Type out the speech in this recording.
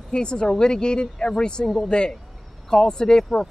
Cases are litigated every single day. Call us today for a